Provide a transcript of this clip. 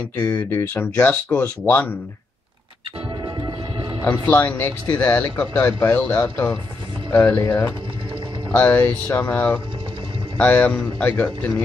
To do some Just Cause 1. I'm flying next to the helicopter I bailed out of earlier. I got the new